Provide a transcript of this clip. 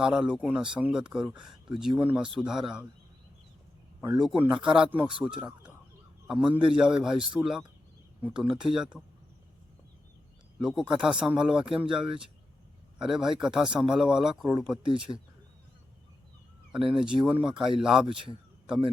સારા લોકોના સંગત કરો તો જીવનમાં સુધારા આવે. પણ લોકો નકારાત્મક સોચ રાખતા હોય. આ મંદિર જાવે ભાઈ, શું લાભ? હું તો નથી જતો. લોકો કથા સાંભળવા કેમ જાવે છે? અરે ભાઈ, કથા સાંભળવાવાળા કરોડપતિ છે અને એને જીવનમાં કાંઈ લાભ છે. તમે.